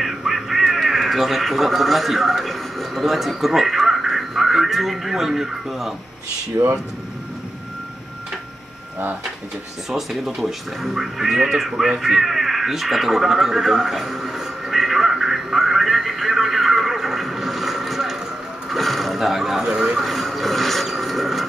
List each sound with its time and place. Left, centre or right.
0.0 s speech: centre
6.5 s speech: right
9.8 s speech: centre
11.8 s a sound: centre
18.7 s vehicle: centre
20.0 s television: centre